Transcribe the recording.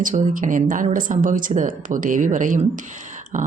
ചോദിക്കുകയാണ്, എന്താണ് ഇവിടെ സംഭവിച്ചത്? അപ്പോൾ ദേവി പറയും,